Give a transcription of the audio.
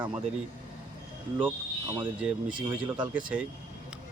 আমাদেরই লোক, আমাদের যে মিসিং হয়েছিল কালকে সেই।